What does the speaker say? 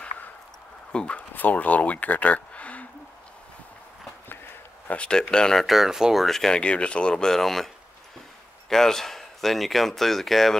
Ooh, the floor's a little weak right there. I stepped down right there and the floor just kind of gave just a little bit on me. Guys, then you come through the cabin.